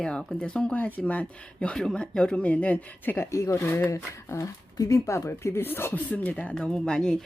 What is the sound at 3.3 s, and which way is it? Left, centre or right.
Speech, left.